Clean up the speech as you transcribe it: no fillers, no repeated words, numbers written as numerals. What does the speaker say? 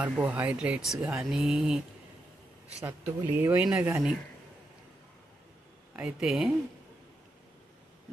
Carbohydrates కానీ సత్తువులు ఏవైనా కానీ అయితే.